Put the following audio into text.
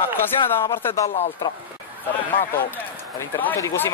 Occasione da una parte e dall'altra. Fermato l'intervento di Cosima.